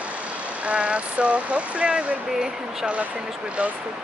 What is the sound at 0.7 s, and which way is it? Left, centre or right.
Speech, right.